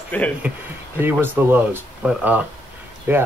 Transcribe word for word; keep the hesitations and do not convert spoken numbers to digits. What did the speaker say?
He was the lowest, but uh, yeah.